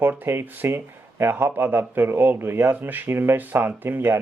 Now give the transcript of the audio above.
Type-C hub adaptörü olduğu yazmış. 25 santim yani.